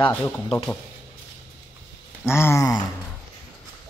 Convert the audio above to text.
Thiab khoom ntau dhau.